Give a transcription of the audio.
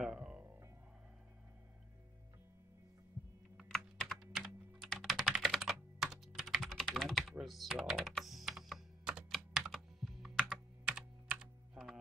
Print results.